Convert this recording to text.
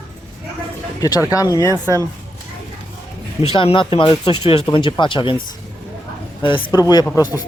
Pieczarkami, mięsem. Myślałem nad tym, ale coś czuję, że to będzie pacia, więc spróbuję po prostu.